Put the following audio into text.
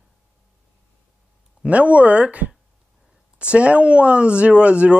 Network 10100.